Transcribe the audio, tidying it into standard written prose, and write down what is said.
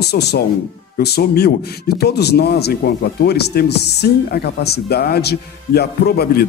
Sou só um, eu sou mil. E todos nós, enquanto atores, temos sim a capacidade e a probabilidade.